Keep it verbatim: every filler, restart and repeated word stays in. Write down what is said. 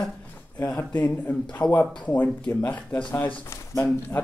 Er hat den im PowerPoint gemacht, das heißt, man hat